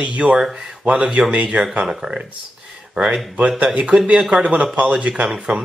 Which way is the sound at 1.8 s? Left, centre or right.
Centre.